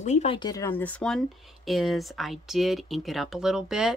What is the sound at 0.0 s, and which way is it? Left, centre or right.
Speech, left.